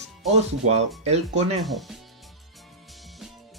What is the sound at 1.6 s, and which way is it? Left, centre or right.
Speech, centre.